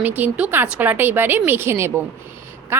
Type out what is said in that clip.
আমি কিন্তু কাঁচকলাটা এবারে মেখে নেব।